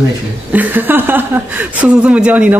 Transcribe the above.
叔叔这么教你的。